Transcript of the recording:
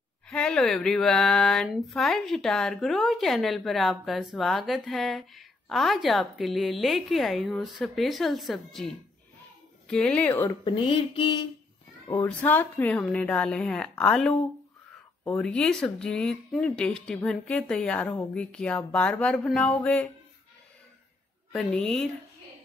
Hello everyone, 5 star grow channel पर आपका स्वागत है। आज आपके लिए लेके आई हूँ स्पेशल सब्जी केले और पनीर की, और साथ में हमने डाले हैं आलू। और ये सब्जी इतनी टेस्टी बनके तैयार होगी कि आप बार बार बनाओगे। पनीर।